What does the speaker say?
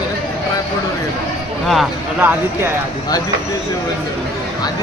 ट्रायपॉडवर गेलो. हा, आता आदित्य आहे, आदित्य. आदित्य. आदित्य.